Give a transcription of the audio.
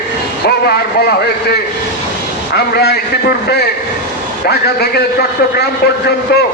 বহুবার বলা হয়েছে। আমরা ইতিপূর্বে ঢাকা থেকে চট্টগ্রাম পর্যন্ত।